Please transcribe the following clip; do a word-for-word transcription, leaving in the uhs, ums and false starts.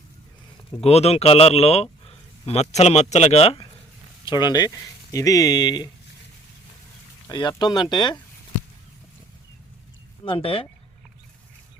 గోధుమ కలర్లో మచ్చలు మచ్చలుగా చూడండి. ఇది ఎట్టుందంటే అంటే.